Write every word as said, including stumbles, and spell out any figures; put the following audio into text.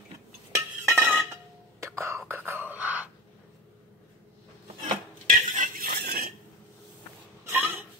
The Coca-Cola.